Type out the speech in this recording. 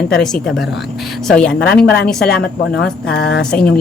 Teresita Baron. So yan, maraming maraming salamat po, no, sa inyong